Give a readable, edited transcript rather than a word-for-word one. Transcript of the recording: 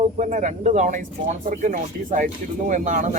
വകുപ്പ് തന്നെ 2 തവണ ഈ സ്പോൺസർക്ക് നോട്ടീസ് അയച്ചിരുന്നു എന്നാണ്.